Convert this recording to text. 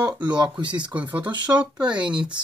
Lo acquisisco in Photoshop e inizio.